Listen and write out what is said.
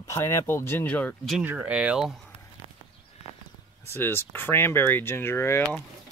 Pineapple ginger ale. This is cranberry ginger ale.